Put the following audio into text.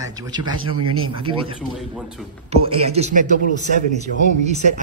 What's your badge number and your name? I'll give you 42812. Bro, hey, I just met 007 is your homie. He said